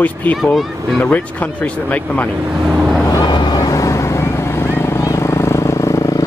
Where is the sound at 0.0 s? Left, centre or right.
Left.